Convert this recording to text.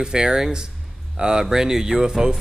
Fairings, brand new UFO.